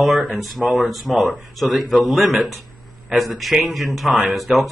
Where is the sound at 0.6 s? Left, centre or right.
Centre.